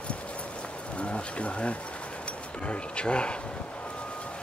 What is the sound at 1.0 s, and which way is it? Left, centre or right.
Speech, left.